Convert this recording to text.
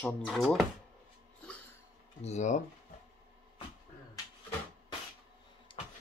Schon so. So.